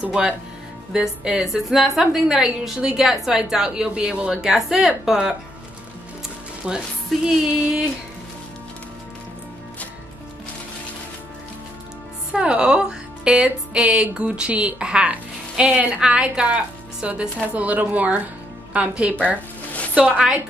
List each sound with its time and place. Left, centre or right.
0.0 s speech: centre
6.6 s speech: centre
12.3 s a woman's voice: centre
19.7 s music: centre